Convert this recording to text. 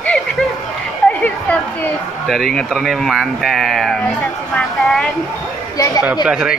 Resepsi. Dari ngeterne manten. Resepsi manten. Ya, bablas.